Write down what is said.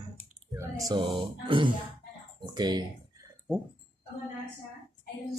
Yun. So, okay. Oh.